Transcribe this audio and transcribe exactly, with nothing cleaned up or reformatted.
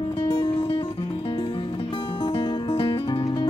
(no speech)